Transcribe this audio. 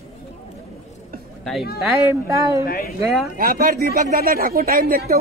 Time time time गया। यहाँ पर दीपक दादा ठाकुर टाइम देखते।